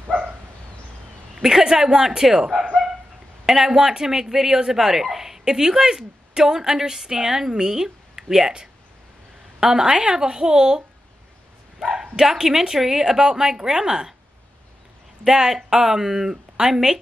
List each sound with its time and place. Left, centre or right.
1.3 s a woman's voice: centre
11.8 s speech: centre
15.2 s speech: centre